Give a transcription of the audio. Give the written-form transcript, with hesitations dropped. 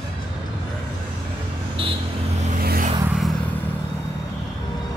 (no speech)